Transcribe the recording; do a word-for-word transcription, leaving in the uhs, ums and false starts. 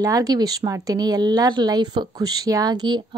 ಎಲ್ಲಾರ್ಗಿ wish ಮಾಡ್ತೀನಿ, ಎಲ್ಲರ life ಖುಷಿಯಾಗಿ.